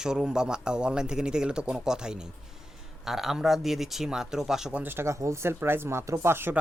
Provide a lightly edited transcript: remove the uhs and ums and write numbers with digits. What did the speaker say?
Showroom বা online থেকে নিতে গেলে তো কোনো কথাই নেই। আর আমরা দিয়ে দিচ্ছি মাত্র 550 টাকা, হোলসেল প্রাইস মাত্র 500 টাকা।